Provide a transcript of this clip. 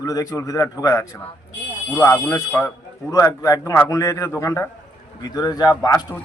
দেখছি ওর ভিতরে আর ঢোকা যাচ্ছে না, পুরো আগুনে পুরো একদম আগুন লেগে গেছে দোকানটা। ভিতরে যা বাস্ট।